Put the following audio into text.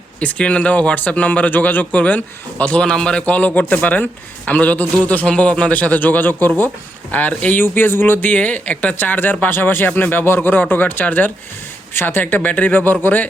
স্ক্রিনে দেওয়া হোয়াটসঅ্যাপ নাম্বারে যোগাযোগ করবেন অথবা নাম্বারে কলও করতে পারেন। আমরা যত দ্রুত সম্ভব আপনাদের সাথে যোগাযোগ করব। আর এই ইউপিএসগুলো দিয়ে একটা চার্জার পাশাপাশি আপনি ব্যবহার করে, অটোগার্ড চার্জার সাথে একটা ব্যাটারি ব্যবহার করে।